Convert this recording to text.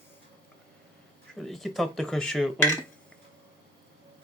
Şöyle 2 tatlı kaşığı un.